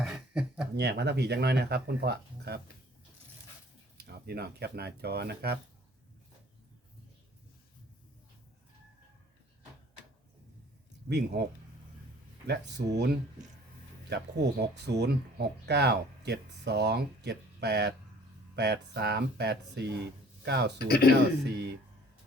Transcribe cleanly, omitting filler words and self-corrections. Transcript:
แยกมาทางผีจังน้อยนะครับ คุณพ่อครับ เอาพี่น้องแคปหน้าจอนะครับ วิ่ง6และ0จับคู่ 6 0 6 9 7 2 7 8 8 3 8 4 9 0 9 4